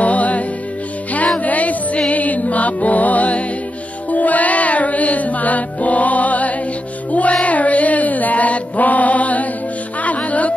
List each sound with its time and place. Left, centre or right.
0.0 s music: left
7.4 s mantra: left
10.0 s music: left